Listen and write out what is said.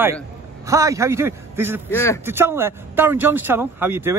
Right. Yeah. Hi, how you doing? This is the channel there, Darren Johns channel. How you doing?